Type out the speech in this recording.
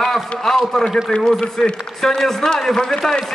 Аўтар гэтай музыцы сёння з намі. Павітайце.